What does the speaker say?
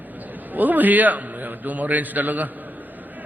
Huwag mahiya. Ito Marines talaga.